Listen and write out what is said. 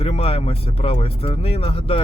Тримаємося правої сторони, нагадаю.